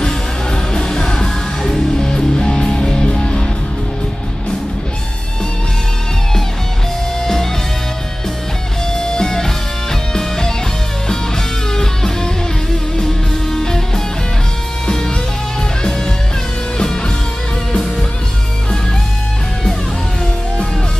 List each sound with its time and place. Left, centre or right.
0.0 s music: centre
8.9 s music: centre
11.7 s music: centre
16.7 s music: centre